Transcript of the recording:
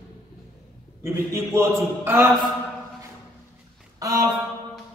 will be equal to half.